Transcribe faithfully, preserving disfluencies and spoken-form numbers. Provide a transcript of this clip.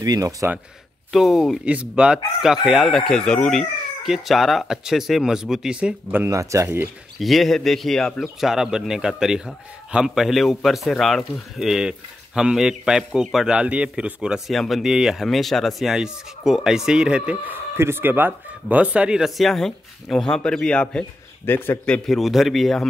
भी नुकसान। तो इस बात का ख्याल रखें ज़रूरी कि चारा अच्छे से मजबूती से बनना चाहिए। ये है देखिए आप लोग चारा बनने का तरीक़ा। हम पहले ऊपर से राड़ को ए, हम एक पाइप को ऊपर डाल दिए, फिर उसको रस्सियाँ बन दिए। ये हमेशा रस्सियाँ इसको ऐसे ही रहते। फिर उसके बाद बहुत सारी रस्सियाँ हैं वहाँ पर भी आप है देख सकते हैं, फिर उधर भी है। हम।